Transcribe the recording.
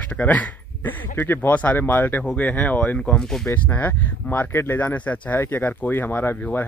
करें क्योंकि बहुत सारे माल्टे हो गए हैं और इनको हमको बेचना है। मार्केट ले जाने से अच्छा है कि अगर कोई हमारा व्यूअर।